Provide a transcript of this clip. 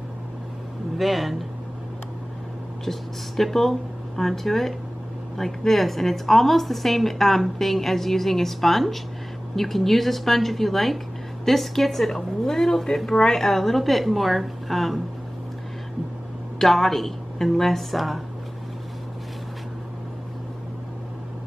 Then just stipple onto it like this, and it's almost the same thing as using a sponge. You can use a sponge if you like. This gets it a little bit bright, a little bit more dotty and less.